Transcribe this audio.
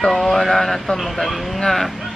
To, wala na to. Magaling na.